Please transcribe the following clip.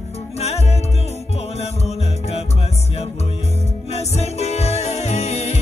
Na retour mpo namonaka pasi ya boye, nasengi ye.